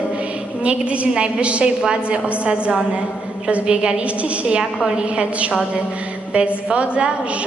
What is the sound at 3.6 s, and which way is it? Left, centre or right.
A woman's voice, centre.